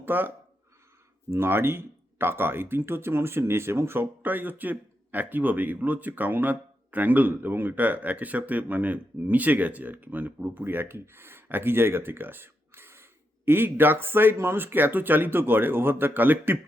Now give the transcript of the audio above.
নারী, টাকা, এই তিনটে হচ্ছে মানুষের নেশা এবং সবটাই হচ্ছে একইভাবে। এগুলো হচ্ছে কামনার ট্রায়াঙ্গেল এবং এটা একের সাথে মানে মিশে গেছে আর কি, মানে পুরোপুরি একই একই জায়গা থেকে আসে। এই ডার্ক সাইড মানুষকে এত চালিত করে over the collective.